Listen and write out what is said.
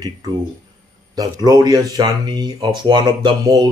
The glorious journey of one of the most